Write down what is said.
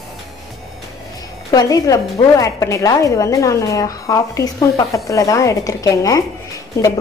இப்போ வந்து இதில் ப்ரூ ஆட் பண்ணிடலாம். இது வந்து நான் ஹாஃப் டீஸ்பூன் பக்கத்தில் தான் எடுத்திருக்கேங்க. இந்த.